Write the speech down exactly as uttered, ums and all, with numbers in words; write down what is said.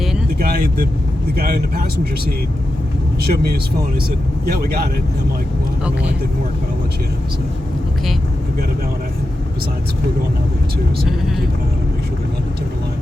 The guy, the the guy in the passenger seat showed me his phone. He said, "Yeah, we got it." And I'm like, "Well, I don't know why Okay. it didn't work, but I'll let you in." So โอเค I've got a valid. Besides, we're going that way too, so we can keep an eye on it, make sure they're going to Timberline.